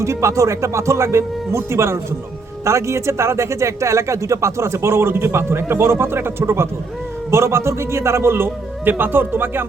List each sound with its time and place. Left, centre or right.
0.0 s speech: right
2.6 s a man's voice: right